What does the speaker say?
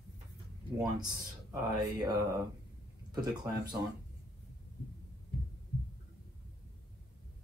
Once I put the clamps on.